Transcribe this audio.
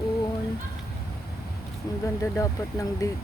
Ang ganda dapat ng